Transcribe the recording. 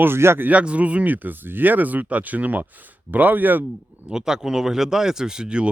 Як зрозуміти, є результат чи нема? Брав я, отак воно виглядає, це все діло.